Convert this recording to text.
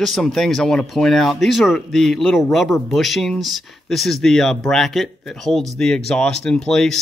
Just some things I want to point out. These are the little rubber bushings. This is the bracket that holds the exhaust in place.